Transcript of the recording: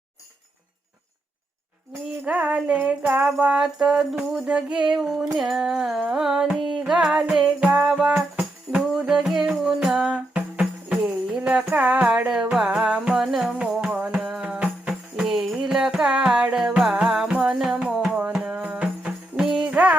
निघाले गावात दूध घेऊन, निघाले गावात दूध घेऊन, येईल काडवा मनमोहन, येईल काडवा मनमोहन. निघा.